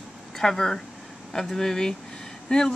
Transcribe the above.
Cover of the movie. And it